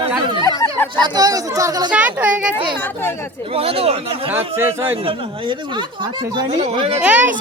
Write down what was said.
7 হয়ে গেছে। সাত শেষ হয়নি। এই।